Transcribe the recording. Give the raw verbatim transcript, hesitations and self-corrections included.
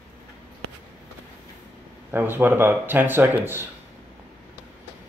That was what, about ten seconds.